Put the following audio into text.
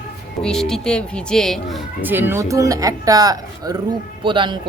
বৃষ্টিতে ভিজে যে নতুন একটা রূপ প্রদান।